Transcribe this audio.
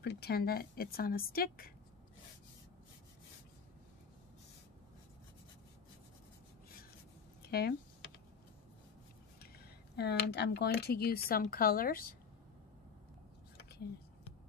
Pretend that it's on a stick. Okay. And I'm going to use some colors. Okay.